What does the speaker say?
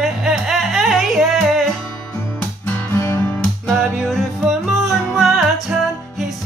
Yeah. My beautiful moon ว่าฉัน.